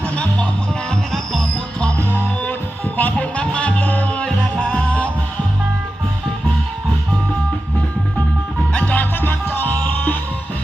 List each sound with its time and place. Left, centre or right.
0.9 s music: centre
3.0 s music: left
8.7 s music: left